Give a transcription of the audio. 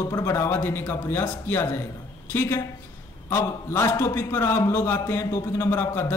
पर बढ़ावा देने का प्रयास किया जाएगा। ठीक है, अब लास्ट टॉपिक पर हम लोग आते हैं, टॉपिक नंबर आपका 10।